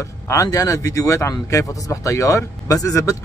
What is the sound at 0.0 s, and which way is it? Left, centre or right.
Speech, left.